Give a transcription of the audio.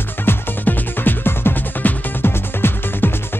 (no speech)